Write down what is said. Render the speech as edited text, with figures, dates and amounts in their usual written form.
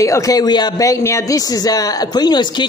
Okay, we are back now. This is Aquino's Kitchen.